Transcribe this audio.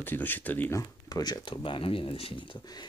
Cittadino, progetto urbano viene definito.